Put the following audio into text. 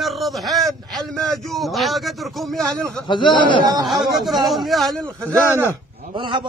الرضحين على الماجوب، على قدركم يا أهل الخزانة، على قدركم يا أهل الخزانة. مرحبا.